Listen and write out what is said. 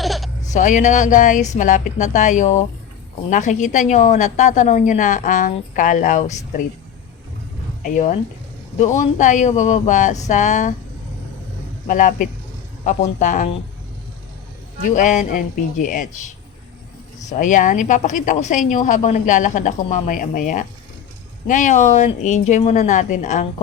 So ayun na nga guys, malapit na tayo. Kung nakikita nyo, natatanaw nyo na ang Kalaw Street. Ayun, doon tayo bababa sa malapit papuntang UN and PGH. So ayan, ipapakita ko sa inyo habang naglalakad ako mamaya-maya. Ngayon, i-enjoy muna natin ang